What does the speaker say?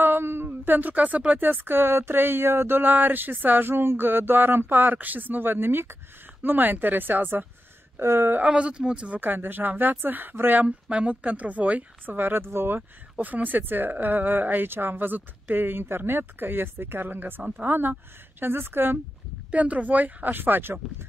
Pentru ca să plătesc 3 dolari și să ajung doar în parc și să nu văd nimic, nu mă interesează. Am văzut mulți vulcani deja în viață, vroiam mai mult pentru voi, să vă arăt vouă o frumusețe aici. Am văzut pe internet că este chiar lângă Santa Ana și am zis că pentru voi aș face-o.